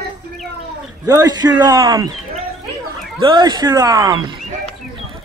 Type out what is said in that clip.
Jai Shri Ram, Jai Shri Ram.